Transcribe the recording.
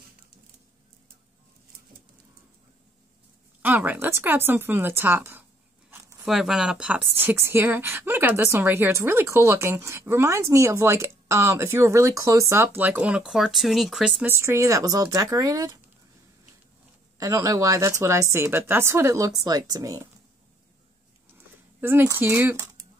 All right, let's grab some from the top before I run out of Popsticks here. I'm gonna grab this one right here. It's really cool looking. It reminds me of like if you were really close up, like on a cartoony Christmas tree that was all decorated. I don't know why that's what I see, but that's what it looks like to me. Isn't it cute?